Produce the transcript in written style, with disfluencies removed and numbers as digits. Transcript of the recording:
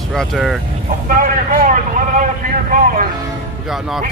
Right there. We got knocked.